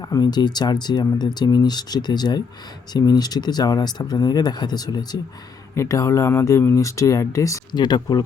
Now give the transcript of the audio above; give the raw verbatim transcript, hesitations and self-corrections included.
আমি যেই চার্চে, আমাদের যে মিনিস্ট্রিতে যাই, সেই মিনিস্ট্রিতে যাওয়ার রাস্তা আপনাদেরকে দেখাতে চলেছি। এটা হলো আমাদের মিনিস্ট্রির অ্যাড্রেস, যেটা কলকাতা।